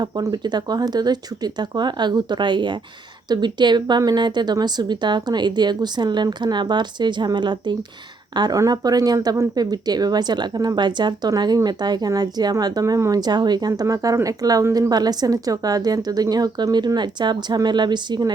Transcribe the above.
ᱦᱚᱯᱚᱱ ᱵᱤᱴᱤ ᱛᱟᱠᱚᱣᱟᱜ ᱦᱚᱸ ᱱᱤᱛᱚᱜ ᱫᱚ ᱪᱷᱩᱴᱤᱜ ᱛᱟᱠᱚᱣᱟ, ᱟᱹᱜᱩ ᱛᱚᱨᱟᱭᱮᱭᱟ᱾ ᱛᱚ ᱵᱤᱴᱤ ᱟᱡ ᱵᱟᱵᱟ ᱢᱮᱱᱟᱭ ᱛᱮ ᱫᱚᱢᱮ ᱥᱩᱵᱤᱫᱷᱟ ᱟᱠᱟᱱᱟ, ᱤᱫᱤ ᱟᱹᱜᱩ ᱥᱮᱱ ᱞᱮᱱᱠᱷᱟᱱ ᱟᱵᱟᱨ ᱥᱮ ᱡᱷᱟᱢᱮᱞᱟ ᱛᱤᱧ᱾ ᱟᱨ ᱚᱱᱟ ᱯᱚᱨᱮ ᱧᱮᱞ ᱛᱟᱵᱚᱱ ᱯᱮ, ᱵᱤᱴᱤ ᱟᱡ ᱵᱟᱵᱟ ᱪᱟᱞᱟᱜ ᱠᱟᱱᱟ ᱵᱟᱡᱟᱨ᱾ ᱛᱚ ᱚᱱᱟᱜᱤᱧ ᱢᱮᱛᱟᱭ ᱠᱟᱱᱟ ᱡᱮ ᱟᱢᱟᱜ ᱫᱚᱢᱮ ᱢᱚᱡᱟ ᱦᱩᱭ ᱠᱟᱱ ᱛᱟᱢᱟ, ᱠᱟᱨᱚᱱ ᱮᱠᱞᱟ ᱩᱱᱫᱤᱱ ᱵᱟᱞᱮ ᱥᱮᱱ ᱦᱚᱪᱚ ᱠᱟᱣᱫᱮᱭᱟ᱾ ᱱᱤᱛᱚᱜ ᱫᱚ ᱤᱧᱟᱹᱜ ᱦᱚᱸ ᱠᱟᱹᱢᱤ ᱨᱮᱱᱟᱜ ᱪᱟᱯ ᱡᱷᱟᱢᱮᱞᱟ ᱵᱮᱥᱤ ᱠᱟᱱᱟ᱾